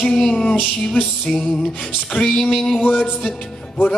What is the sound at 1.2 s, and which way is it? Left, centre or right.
Music, centre.